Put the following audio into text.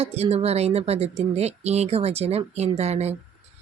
എന്ന് പറയുന്ന പദത്തിന്റെ ഏകവചനം എന്താണ്?